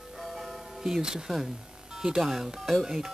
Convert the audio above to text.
He used a phone. He dialed 08.